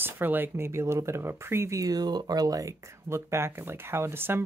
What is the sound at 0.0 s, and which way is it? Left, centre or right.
Speech, right.